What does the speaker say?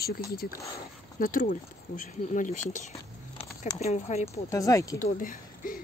Еще какие-то на тролль похожи, малюсенькие. Как прям в Гарри Поттере. Это зайки. Добби.